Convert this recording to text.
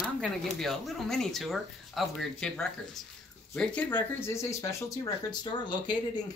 I'm going to give you a little mini tour of Weird Kid Records. Weird Kid Records is a specialty record store located in